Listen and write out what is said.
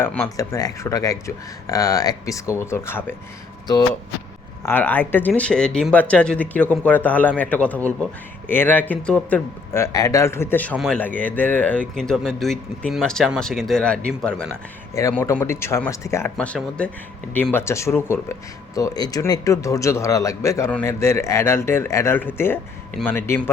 Monthly আপনার 100 টাকা এক পিস কবুতর খাবে। তো আর আরেকটা জিনিস, ডিম বাচ্চা যদি কীরকম করে তাহলে আমি একটা কথা বলবো, এরা কিন্তু আপনার অ্যাডাল্ট হইতে সময় লাগে। এদের কিন্তু আপনার 2-3 মাস 4 মাসে কিন্তু এরা ডিম পারবে না। এরা মোটামুটি 6 মাস থেকে 8 মাসের মধ্যে ডিম বাচ্চা শুরু করবে। তো এর জন্য একটু ধৈর্য ধরা লাগবে, কারণ এদের অ্যাডাল্ট হইতে মানে ডিম।